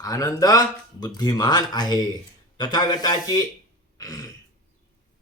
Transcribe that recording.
आनंद बुद्धिमान आहे. तथागताची.